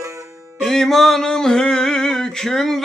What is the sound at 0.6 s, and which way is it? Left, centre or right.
Music, centre.